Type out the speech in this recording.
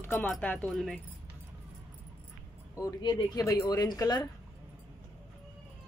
कम आता है तोल में। और ये देखिए भाई ऑरेंज कलर।